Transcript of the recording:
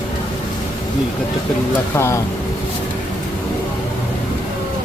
นี่ก็จะเป็นราคา